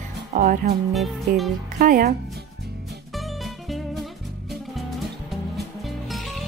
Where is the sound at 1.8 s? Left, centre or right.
Right.